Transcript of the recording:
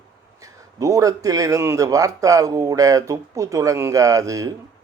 தூரத்திலிருந்து பார்த்தால் கூட துப்பு துலங்காது.